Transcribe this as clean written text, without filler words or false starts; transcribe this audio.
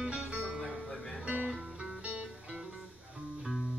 Something I can play mando on.